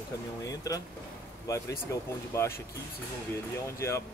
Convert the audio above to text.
O caminhão entra, vai para esse galpão de baixo aqui, vocês vão ver ali é onde é a